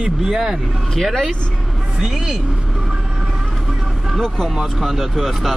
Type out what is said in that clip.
Bien. ¿Quieres? Sí. No comas cuando tú estás.